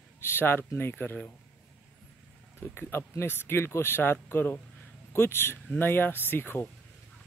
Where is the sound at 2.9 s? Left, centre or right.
Left.